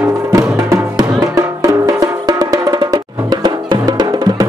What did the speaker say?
(no speech)